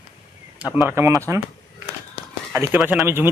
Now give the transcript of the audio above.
আপনারা কেমন আছেন? আর দেখতে পাচ্ছেন আমি জমি।